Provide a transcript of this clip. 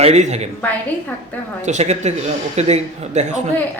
বাইরেই থাকেন? বাইরেই থাকতে হয়। তো সেক্ষেত্রে ওকে দেখাশোনা? ওকে।